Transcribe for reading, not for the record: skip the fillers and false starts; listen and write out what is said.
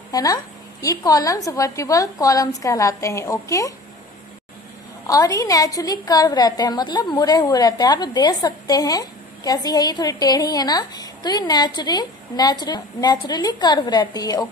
है ना। ये columns vertebral columns कहलाते हैं। ओके, और ये नेचुरली कर्व रहते हैं, मतलब मुड़े हुए रहते हैं। आप देख सकते हैं कैसी है ये, थोड़ी टेढ़ी है ना, तो ये नेचुरली कर्व रहती है।